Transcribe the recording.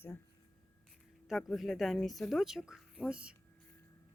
Так виглядає мій садочок. Ось.